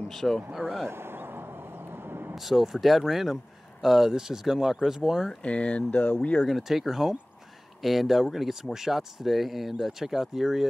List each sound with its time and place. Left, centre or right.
0.1 s speech: centre
0.8 s a sound: right
2.3 s speech: centre
5.3 s speech: left
6.4 s speech: centre